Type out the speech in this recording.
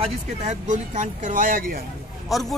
साजिश के तहत गोलीकांड करवाया गया है और वो।